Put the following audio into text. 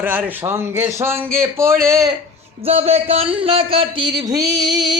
আর সঙ্গে সঙ্গে পড়ে যাবে কান্নাকাটির ভিড়।